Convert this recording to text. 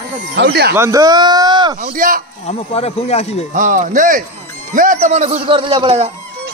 ବନ୍ଧୁ। ଆମ ପରେ ପୁଣି ଆସିବେ। ହଁ, ନେ ନେ, ତ ମନ ଖୁସି କରିଦେଲା ପଳେଇବା।